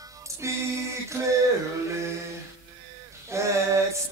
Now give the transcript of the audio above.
Speak clearly.